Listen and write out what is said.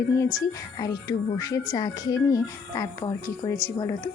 নিয়েছি আর একটু বসে চা খেয়ে নিয়ে তারপর কি করেছি বলো তো?